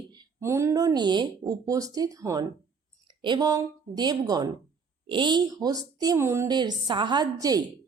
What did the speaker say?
মুণ্ড নিয়ে উপস্থিত হন এবং দেবগণ এই হস্তি মুণ্ডের সাহায্যেই।